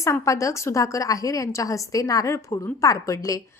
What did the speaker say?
संपादक सुधाकर आहेर यांच्या हस्ते नारळ फोडून पार पडले.